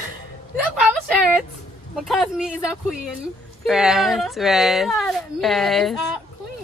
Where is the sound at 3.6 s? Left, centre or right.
Centre.